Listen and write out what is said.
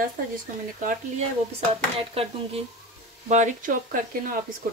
था जिसको मैंने काट लिया है, वो भी साथ में ऐड कर दूंगी। बारीक चॉप करके ना आप इसको।